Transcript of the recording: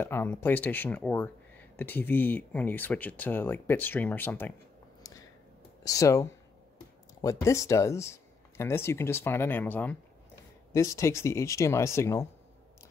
On the PlayStation or the TV when you switch it to like Bitstream or something. So what this does, and this you can just find on Amazon, this takes the HDMI signal.